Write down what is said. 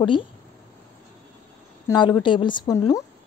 పొడి 4 టేబుల్ స్పూన్లు.